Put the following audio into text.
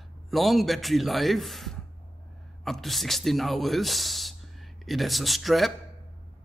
Long battery life, up to 16 hours. It has a strap.